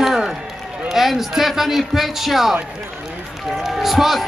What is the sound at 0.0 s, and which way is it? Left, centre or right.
Run, centre.